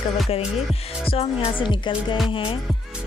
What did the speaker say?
Cover करेंगे। सो हम यहाँ से निकल गए हैं।